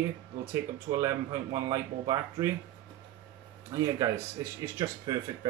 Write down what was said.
It'll take up to 11.1 LiPo battery. And yeah guys, it's just a perfect